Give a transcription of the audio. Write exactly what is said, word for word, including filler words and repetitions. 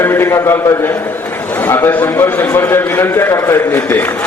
मिटिंगा चालतात. आता शंभर शंभरच्या विनंत्या करतायत नेते.